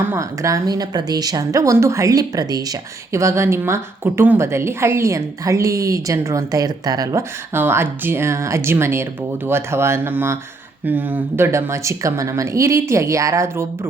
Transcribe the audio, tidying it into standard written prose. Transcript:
ಗ್ರಾಮೀಣ ಪ್ರದೇಶ ಅಂದರೆ ಒಂದು ಹಳ್ಳಿ ಪ್ರದೇಶ. ಇವಾಗ ನಿಮ್ಮ ಕುಟುಂಬದಲ್ಲಿ ಹಳ್ಳಿ ಜನರು ಅಂತ ಇರ್ತಾರಲ್ವ, ಅಜ್ಜಿ ಮನೆ ಇರ್ಬೋದು ಅಥವಾ ನಮ್ಮ ದೊಡ್ಡಮ್ಮ ಚಿಕ್ಕಮ್ಮನ ಮನೆ, ಈ ರೀತಿಯಾಗಿ ಯಾರಾದರೂ ಒಬ್ಬರು.